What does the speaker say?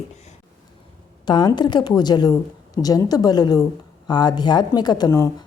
తాంత్రిక పూజలు, జంతు బలులు ఆధ్యాత్మికతను.